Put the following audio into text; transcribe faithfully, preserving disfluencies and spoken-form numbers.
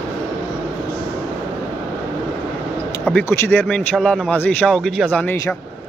अभी कुछ ही देर में इंशाल्लाह नमाज़ ईशा होगी जी, अज़ान ईशा।